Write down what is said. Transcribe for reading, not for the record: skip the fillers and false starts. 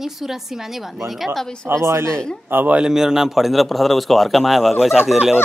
सुरज सीमा नै भन्दैन क्या तपाईँ? अब अहिले मेरो नाम फणिन्द्र प्रसाद र उसको हर्क माया भएको भए साथीहरूले अब।